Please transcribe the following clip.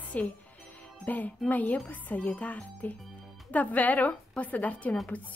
Sì. Beh, ma io posso aiutarti. Davvero? Posso darti una pozione?